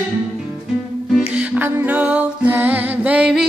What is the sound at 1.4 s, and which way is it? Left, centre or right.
Music, right.